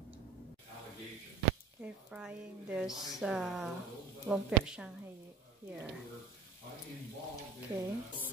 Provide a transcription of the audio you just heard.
Okay, frying this lumpia Shanghai here. Okay.